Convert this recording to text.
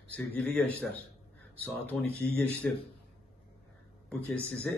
Sevgili gençler, saat 12'yi geçti. Bu kez size